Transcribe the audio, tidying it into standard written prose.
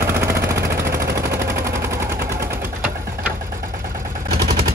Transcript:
(no speech)